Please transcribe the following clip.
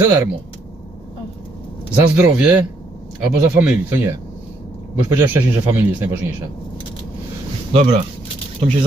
Za darmo. Za zdrowie albo za familię, to nie. Bo już powiedziałem wcześniej, że familia jest najważniejsza. Dobra, to mi się.